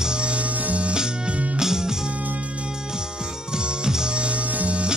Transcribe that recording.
(no speech)